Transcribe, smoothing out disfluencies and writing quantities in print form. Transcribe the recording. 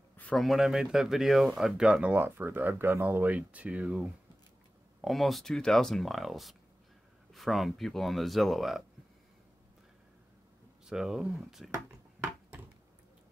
From when I made that video, I've gotten a lot further. I've gotten all the way to almost 2,000 miles from people on the Zello app. So, let's see.